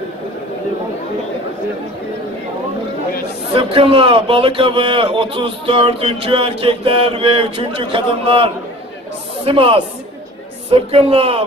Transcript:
Sıpkınla balık avı 34. erkekler ve 3. kadınlar Simas. Sıpkınla.